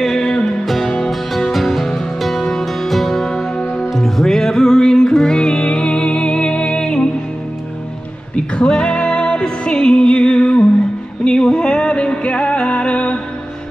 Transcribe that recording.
And Reverend Green, be glad to see you when you haven't got a.